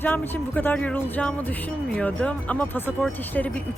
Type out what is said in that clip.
İçin bu kadar yorulacağımı düşünmüyordum ama pasaport işleri bir 3